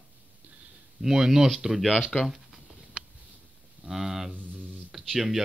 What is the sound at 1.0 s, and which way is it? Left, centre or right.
Speech, centre.